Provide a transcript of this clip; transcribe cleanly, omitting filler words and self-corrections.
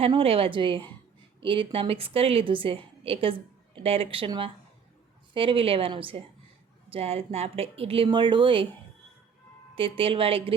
ન રહેવા જોઈએ, એ રીતના મિક્સ કરી લીધું છે. એક જ ડાયરેક્શનમાં ફેરવી લેવાનું છે. જો આ રીતના આપણે ઇડલી મોલ્ડ હોય તે તેલવાળી ગ્રીસ.